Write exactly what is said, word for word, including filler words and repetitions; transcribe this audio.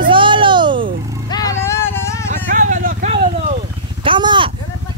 Solo. Dale, dale, dale. Acábelo, acábelo. Cama.